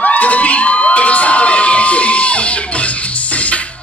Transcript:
The beat, the pushing buttons.